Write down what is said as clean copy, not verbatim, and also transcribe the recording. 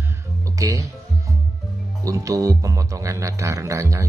Oke, untuk pemotongan nada rendahnya.